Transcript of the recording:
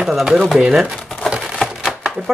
Davvero bene. E